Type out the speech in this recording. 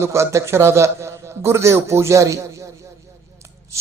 ತಾಲೂಕು ಅಧ್ಯಕ್ಷರಾದ ಗುರುದೇವ್ ಪೂಜಾರಿ.